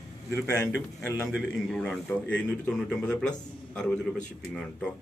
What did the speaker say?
ഇതിൽ പാൻറ്റും എല്ലാം ഇതിൽ ഇൻക്ലൂഡ് ആണ് കേട്ടോ. 799 പ്ലസ് 60 രൂപ ഷിപ്പിംഗ് ആണ് കേട്ടോ.